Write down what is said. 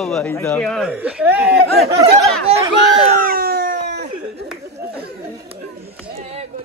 भाई साहब।